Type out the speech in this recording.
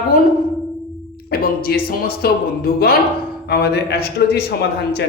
এবং যে সমস্ত বন্ধুগণ আমাদের অ্যাস্ট্রোলজি সমাধান।